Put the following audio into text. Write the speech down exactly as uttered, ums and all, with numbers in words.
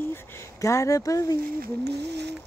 Gotta believe in me.